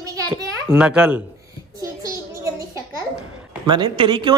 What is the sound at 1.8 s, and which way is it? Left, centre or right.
Child singing, centre.